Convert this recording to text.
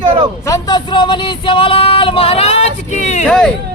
संत शिरोमणी सेवालाल महाराज की जय.